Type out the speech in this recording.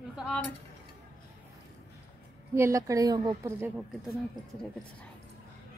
ये लकड़ियों के ऊपर देखो कितना कचरे कचरा।